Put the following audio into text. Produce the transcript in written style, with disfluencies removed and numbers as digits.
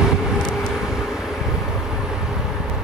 (no speech)